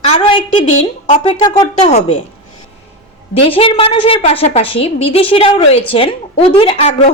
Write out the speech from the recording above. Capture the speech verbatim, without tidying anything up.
আরও একটি দিন অপেক্ষা করতে হবে। দেশের মানুষের পাশাপাশি বিদেশিরাও রয়েছেন অধীর আগ্রহ।